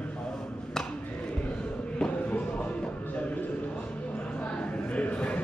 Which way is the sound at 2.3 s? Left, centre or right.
Left.